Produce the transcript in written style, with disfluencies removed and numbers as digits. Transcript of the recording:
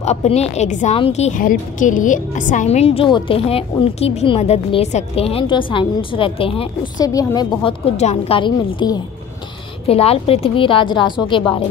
अपने एग्ज़ाम की हेल्प के लिए असाइनमेंट जो होते हैं उनकी भी मदद ले सकते हैं। जो असाइनमेंट्स रहते हैं उससे भी हमें बहुत कुछ जानकारी मिलती है। फ़िलहाल पृथ्वीराज रासो के बारे।